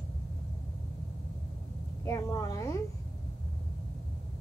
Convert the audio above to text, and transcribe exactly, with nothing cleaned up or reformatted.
Here I'm running.